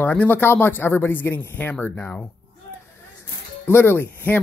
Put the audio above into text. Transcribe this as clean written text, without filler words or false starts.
I mean, look how much everybody's getting hammered now. Literally hammered.